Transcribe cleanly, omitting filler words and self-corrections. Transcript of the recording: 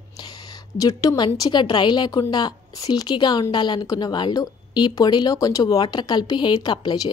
జుట్టు మంచిగా డ్రై లేకుండా సిల్కీగా ఉండాలనుకున్న వాళ్ళు ఈ పొడిలో కొంచెం వాటర్ కలిపి హెయిర్కి అప్లై.